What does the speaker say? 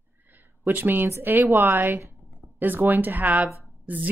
which means AY is going to have